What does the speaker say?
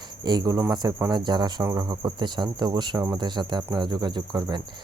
এইগুলো মাছের পোনা যারা সংগ্রহ করতে চান তো অবশ্যই আমাদের সাথে আপনারা যোগাযোগ করবেন।